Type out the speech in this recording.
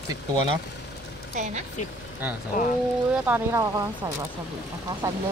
10ตัวเนาะ แต่นะ 10 ใส่ โอ้ยตอนนี้เรากำลังใส่วาซาบินะคะใส่เลย